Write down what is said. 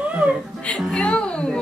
Ew.